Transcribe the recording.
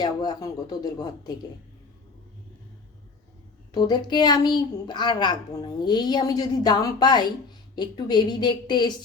যাবো এখন তোদের ঘর থেকে। তোদেরকে আমি আর রাখবো না। এই আমি যদি দাম পাই, একটু বেবি দেখতে এসছি।